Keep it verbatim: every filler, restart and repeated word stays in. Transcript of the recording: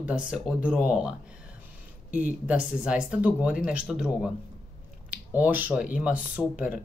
Da se odrola i da se zaista dogodi nešto drugo. Osho ima super.